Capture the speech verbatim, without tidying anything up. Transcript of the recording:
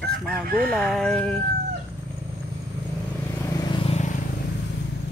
Tapos mga gulay.